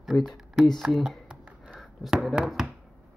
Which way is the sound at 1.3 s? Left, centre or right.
Centre.